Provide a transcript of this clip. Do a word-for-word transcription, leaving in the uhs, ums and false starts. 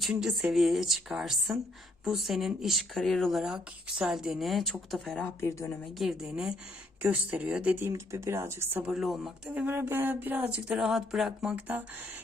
Üçüncü seviyeye çıkarsın. Bu senin iş kariyer olarak yükseldiğini, çok da ferah bir döneme girdiğini gösteriyor. Dediğim gibi birazcık sabırlı olmakta ve birazcık da rahat bırakmakta.